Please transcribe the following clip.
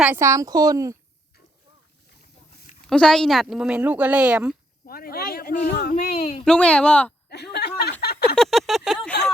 ายสามคน น้องชายอีหนัดนี่บ่แม่นลูกอะแหลม เอ้ยอันนี้ลูกแม่ ลูกแม่บ่ ลูกพ่อ ลูกพ่อ